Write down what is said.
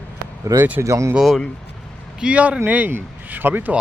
রয়েছে জঙ্গল, কি আর নেই, সবই তো।